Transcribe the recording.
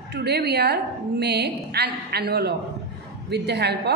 Today we are make an envelope with the help.